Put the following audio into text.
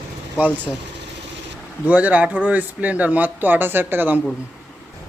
Pulsar 2018-র Splendor, মাত্র 28,000 টাকা দাম পড়বে।